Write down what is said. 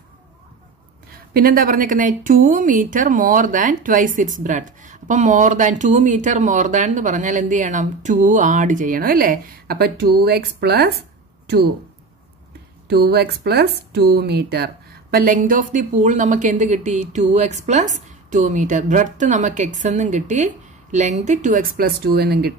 പിന്നെന്താ പറഞ്ഞേക്കുന്നത്? 2 metre more than twice its breadth. അപ്പം more than 2 metre more than എന്ന് പറഞ്ഞാൽ എന്ത് ചെയ്യണം? 2 ആഡ് ചെയ്യണം അല്ലേ? അപ്പൊ 2x plus 2, 2x plus 2 metre. അപ്പൊ length of the pool നമുക്ക് എന്ത് കിട്ടി? 2x plus 2 metre. Breadth നമുക്ക് എക്സ് എന്നും കിട്ടി, length 2x plus 2 എന്നും കിട്ടി.